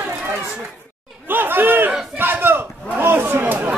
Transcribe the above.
Sorti.